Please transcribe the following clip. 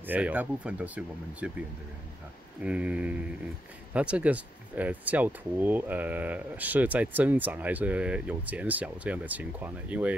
也有。大部分都是我们这边的人啊。嗯嗯，那这个教徒是在增长还是有减小这样的情况呢？因为。